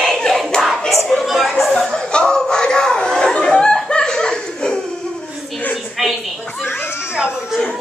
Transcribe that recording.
Oh my God! See, she's crazy. Let's figure out what you.